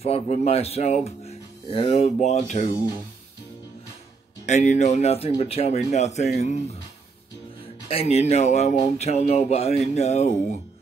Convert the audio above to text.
Fuck with myself, I don't want to. And you know nothing but tell me nothing. And you know I won't tell nobody no.